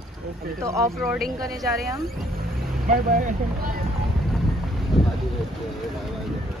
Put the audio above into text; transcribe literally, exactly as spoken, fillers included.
तो off roading करने जा रहे हैं हम। Bye bye.